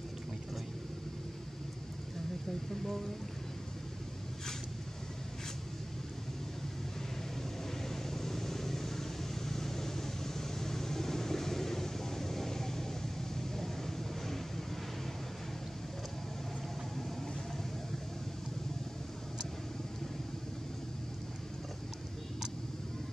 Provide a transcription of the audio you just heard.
ថ្មីថ្មី។ តែទៅបង។